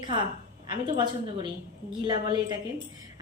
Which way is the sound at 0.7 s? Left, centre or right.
Right.